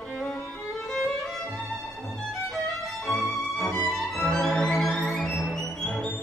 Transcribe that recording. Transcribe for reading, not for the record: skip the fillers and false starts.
(no speech)